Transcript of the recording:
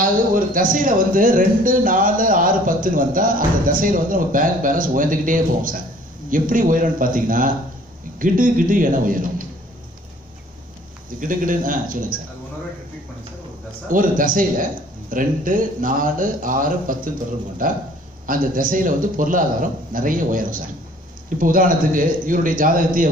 அது ஒரு தசையில வந்து 2 4 6 10ன்னு வந்தா அந்த தசையில வந்து நம்ம பேங்க் பேலன்ஸ் உயர்ந்துக்கிட்டே போகும் சார். எப்படி உயரும்னு பார்த்தீங்கன்னா கிடு கிடு என உயரும். இது கிடு கிடுன்னு சொல்லுங்க சார். ஒரு தசையில 2 4 6 10 தொடர்பு கொண்டா அந்த தசையில வந்து பொருளாதாரம் நிறைய உயரும் சார். இப்போ உதாரணத்துக்கு இவருடைய ஜாதகத்தையே.